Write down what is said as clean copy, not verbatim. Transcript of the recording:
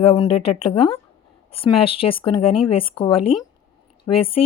ఉండేటట్లుగా స్మాష్ చేసుకుని కానీ వేసుకోవాలి. వేసి.